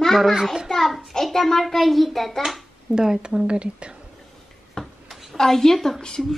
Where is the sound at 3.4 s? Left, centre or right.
Right.